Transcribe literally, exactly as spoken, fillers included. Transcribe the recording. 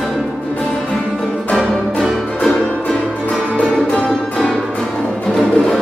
(no speech)